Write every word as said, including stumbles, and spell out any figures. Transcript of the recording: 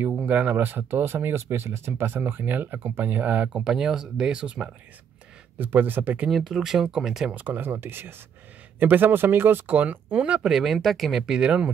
Un gran abrazo a todos, amigos, espero se la estén pasando genial acompañados de sus madres. Después de esa pequeña introducción, comencemos con las noticias. Empezamos, amigos, con una preventa que me pidieron.